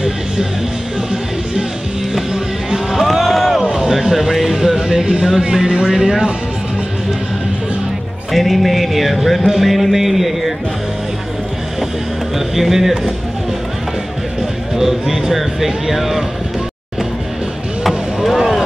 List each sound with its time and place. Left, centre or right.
2.1 s music: centre
3.7 s a sound: centre
4.1 s speech: centre
4.7 s music: centre
5.4 s speech: right
8.3 s music: centre
12.4 s speech: centre
14.8 s speech: centre
17.8 s a sound: centre